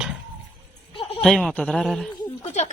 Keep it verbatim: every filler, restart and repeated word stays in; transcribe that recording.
Time అవుతుంది, రా రా రా. కూర్చో.